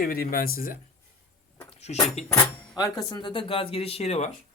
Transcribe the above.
Çevireyim ben size. Şu şekil. Arkasında da gaz giriş yeri var.